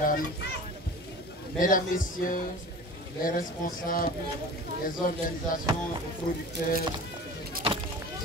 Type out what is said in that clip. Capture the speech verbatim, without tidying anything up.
Mesdames, Messieurs les responsables des organisations de producteurs.